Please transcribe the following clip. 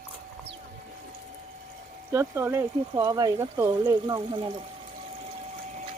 จดตัวเลขที่ขอไว้กับตัวเลขน้องเพิ่นนะลูก